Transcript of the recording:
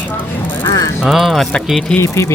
อ๋อตะกี้ที่พี่